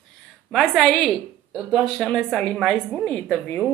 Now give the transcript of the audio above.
Mas aí, eu tô achando essa ali mais bonita, viu?